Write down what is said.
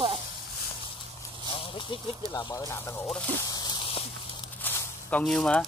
Rít rít rít là bờ nào ta ngủ đó. Còn nhiều mà.